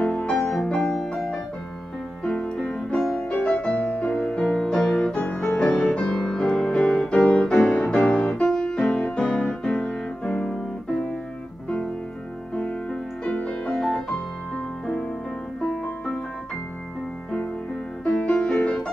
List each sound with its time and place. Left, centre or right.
0.0 s music: centre
13.2 s music: centre
18.0 s music: centre